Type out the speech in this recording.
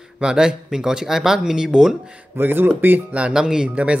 Và đây mình có chiếc iPad mini 4 với cái dung lượng pin là 5000 mAh.